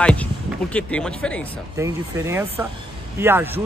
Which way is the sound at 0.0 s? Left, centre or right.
Centre.